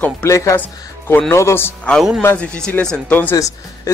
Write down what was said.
complejas, con nodos aún más difíciles. Entonces